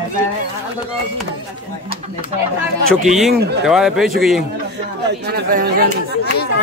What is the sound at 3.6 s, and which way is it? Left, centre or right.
Speech, centre.